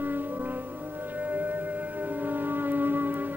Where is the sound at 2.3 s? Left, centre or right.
Right.